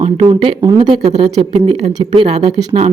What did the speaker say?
అంటూ ఉంటే ఉన్నదే కదరా చెప్పింది అని చెప్పి రాధాకృష్ణ.